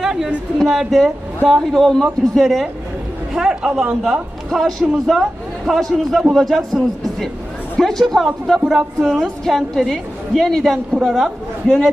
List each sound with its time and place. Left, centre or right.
0.0 s a sound: centre
0.6 s a woman's voice: centre
4.5 s a woman's voice: centre